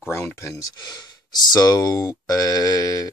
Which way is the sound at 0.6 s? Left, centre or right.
Left.